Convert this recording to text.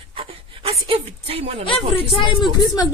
Asi every time vanhu Every time Christmas.